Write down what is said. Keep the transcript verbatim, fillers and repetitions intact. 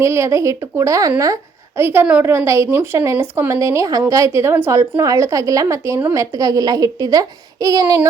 ಇಲ್ಲಿ ಅದ ಹಿಟ್ಟು ಕೂಡ ಅನ್ನ. ಈಗ ನೋಡ್ರಿ, ಒಂದು ಐದು ನಿಮಿಷ ನೆನೆಸ್ಕೊಂಬಂದೇನಿ, ಹಂಗಾಯ್ತಿದೆ. ಒಂದು ಸ್ವಲ್ಪನೂ ಅಳ್ಳಕ್ಕಾಗಿಲ್ಲ, ಮತ್ತೇನು ಮೆತ್ತಗಾಗಿಲ್ಲ ಹಿಟ್ಟಿದ. ಈಗ.